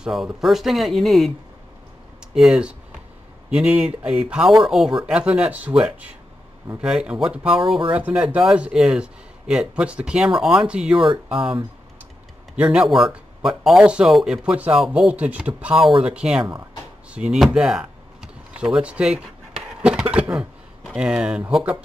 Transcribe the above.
So the first thing that you need is you need a power over Ethernet switch. Okay, and what the power over Ethernet does is it puts the camera onto your network, but also it puts out voltage to power the camera. So you need that. So let's take and hook up